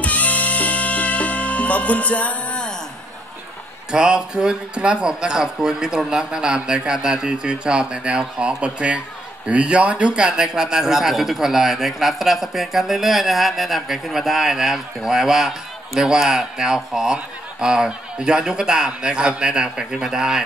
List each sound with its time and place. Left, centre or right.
0.0 s music: left
3.9 s a man's voice: centre